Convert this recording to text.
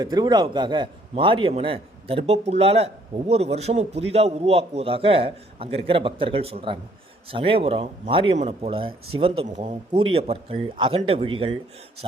திருவிழாவுக்காக மாரியம்மனை தர்பப்புல்லால் ஒவ்வொரு வருஷமும் புதிதாக உருவாக்குவதாக அங்கே இருக்கிற பக்தர்கள் சொல்கிறாங்க. சமயபுரம் மாரியம்மனை போல சிவந்த முகம், கூரிய பற்கள், அகண்ட விழிகள்,